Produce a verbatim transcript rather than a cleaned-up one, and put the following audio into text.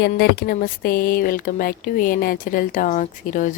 అందరికీ నమస్తే, welcome back to V A Natural Talks. ఈరోజు.